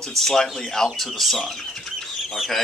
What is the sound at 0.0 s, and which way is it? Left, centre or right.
Speech, centre.